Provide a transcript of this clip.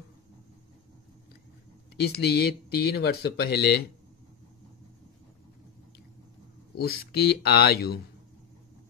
इसलिए 3 वर्ष पहले उसकी आयु।